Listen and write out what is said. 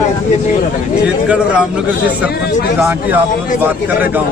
जीतगढ़ रामनगर जी सरपंच की जहाँ की आप लोग बात कर रहे गाँव।